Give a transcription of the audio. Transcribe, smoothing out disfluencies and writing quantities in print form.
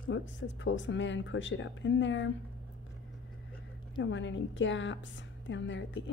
Whoops, let's pull some in, push it up in there. We don't want any gaps down there at the